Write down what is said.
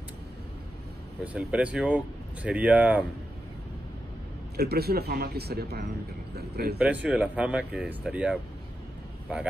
Pues el precio sería... El precio de la fama que estaría pagando en internet. Dale, El precio de la fama que estaría pagando.